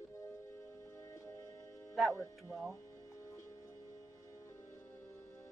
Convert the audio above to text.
That worked well.